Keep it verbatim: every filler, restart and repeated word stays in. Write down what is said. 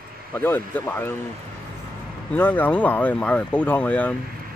或者我哋唔識買啦。咁樣咁話我哋買嚟煲湯嘅啫。